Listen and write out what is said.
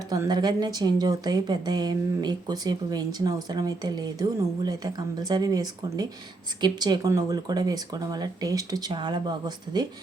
తొందరగానే చేంజ్ అవుతాయి, పెద్ద ఏం ఎక్కువసేపు వేయించిన అవసరం అయితే లేదు. నువ్వులు అయితే కంపల్సరీ వేసుకోండి, స్కిప్ చేయకుండా. నువ్వులు కూడా వేసుకోవడం వల్ల టేస్ట్ చాలా బాగా వస్తుంది.